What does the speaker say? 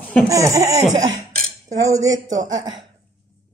Cioè, te l'avevo detto.